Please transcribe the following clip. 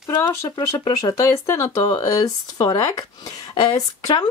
Proszę, proszę, proszę, to jest ten oto stworek. Scrum.